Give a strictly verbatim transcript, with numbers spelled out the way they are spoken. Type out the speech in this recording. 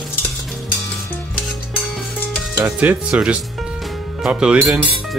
That's it. So just pop the lid in.